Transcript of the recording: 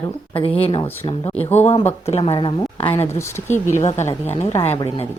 15వ వచనంలో యెహోవా భక్తుల మరణము ఆయన దృష్టికి విలువ కలది అని వ్రాయబడినది.